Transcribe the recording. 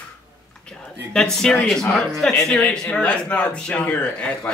God, that's serious murder. That's serious murder. And let's not sit here and act like.